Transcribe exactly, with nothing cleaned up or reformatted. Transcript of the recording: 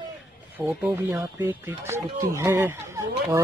Photo भी यहाँ पे क्लिक्स होती हैं। और।